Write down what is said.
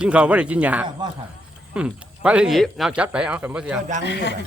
กินข้าวบ่ได้กินหญ้า ไปอีหลีเอาจัดไปเอากันบ่เสีย ดังนี่